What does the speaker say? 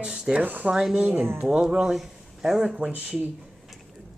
Stair climbing and ball rolling. Eric, when she